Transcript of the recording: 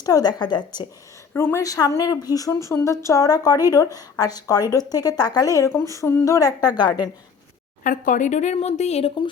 দেখা যাচ্ছে। রুমের সামনের ভীষণ সুন্দর চওড়া করিডোর, আর করিডোর থেকে তাকালে এরকম সুন্দর একটা গার্ডেন। আর করিডোরের মধ্যেই এরকম।